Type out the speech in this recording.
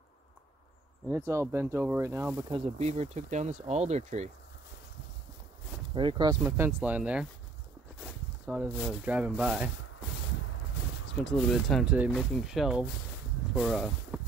And it's all bent over right now because a beaver took down this alder tree. Right across my fence line there. Saw it as I was driving by. Spent a little bit of time today making shelves for